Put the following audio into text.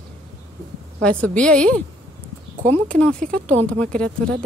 Vai subir aí? Como que não fica tonta uma criatura dessa?